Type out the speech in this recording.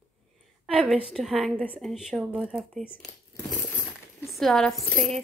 I wish to hang this and show both of these. It's a lot of space.